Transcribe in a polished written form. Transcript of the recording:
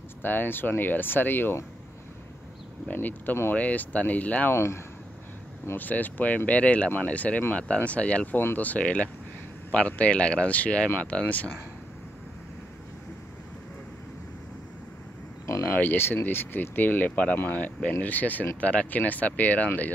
Está en su aniversario. Benito Moré Estanislao. Como ustedes pueden ver, el amanecer en Matanza, allá al fondo se ve la parte de la gran ciudad de Matanza. Una belleza indescriptible para venirse a sentar aquí en esta piedra donde yo